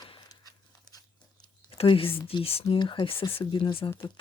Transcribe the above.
Хто їх здійснює, хай все собі назад.